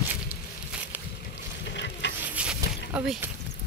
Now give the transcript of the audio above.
अबे।